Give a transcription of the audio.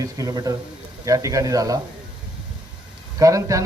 20 kilometre या ठिकाणी झाला, कारण त्यांना.